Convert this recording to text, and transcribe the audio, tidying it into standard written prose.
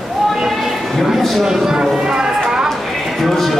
読み足を歩くと、行司。